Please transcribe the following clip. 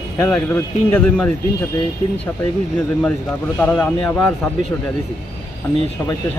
হ্যাঁ, তিনটা জমা দিছি, 3 7 3 7 21 দিনে জমা দিছি। তারপরে তারা আমি আবার 2600 টাকা দিছি। আমি সবাইকে।